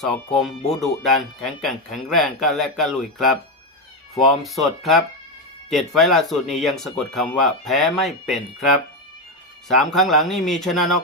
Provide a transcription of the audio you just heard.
ศอกคมบูดุดัน แข็งแกร่งแข็งแรงกล้าแลกกล้าลุยครับ ฟอร์มสดครับ7ไฟต์ล่าสุดนี้ยังสะกดคำว่าแพ้ไม่เป็นครับ3ครั้งหลังนี่มีชนะน็อก